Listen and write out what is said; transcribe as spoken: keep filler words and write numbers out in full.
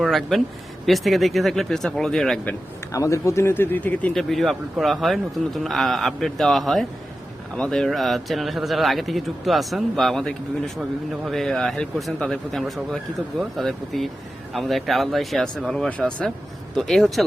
করে রাখবেন। পেজ থেকে দেখতে থাকলে পেজটা ফলো দিয়ে রাখবেন। আমাদের প্রতিনিয়ত দুই থেকে তিনটা ভিডিও আপলোড করা হয়, নতুন নতুন আপডেট দেওয়া হয়। আমাদের চ্যানেলের সাথে যারা আগে থেকে যুক্ত আছেন বা আমাদেরকে বিভিন্ন সময় বিভিন্নভাবে হেল্প করছেন, তাদের প্রতি আমরা সর্বদা কৃতজ্ঞ। তাদের প্রতি আমাদের একটা আলাদা ইসে আছে, ভালোবাসা আছে। তো এই হচ্ছে।